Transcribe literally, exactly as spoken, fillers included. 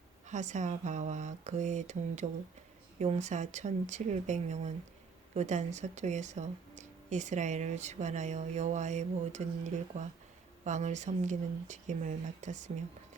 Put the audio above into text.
하사바와 그의 동족 용사 천칠백 명은 요단 서쪽에서 이스라엘을 주관하여 여호와의 모든 일과 왕을 섬기는 직임을 맡았으며.